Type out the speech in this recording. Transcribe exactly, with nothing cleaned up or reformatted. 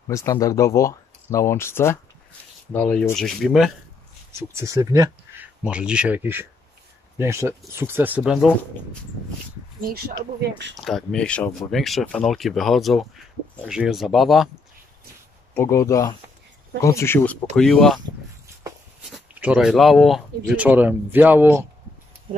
My standardowo na łączce. Dalej ją rzeźbimy sukcesywnie. Może dzisiaj jakieś większe sukcesy będą. Mniejsze albo większe. Tak, mniejsze albo większe. Fenolki wychodzą. Także jest zabawa. Pogoda w końcu się uspokoiła. Wczoraj lało, wieczorem wiało.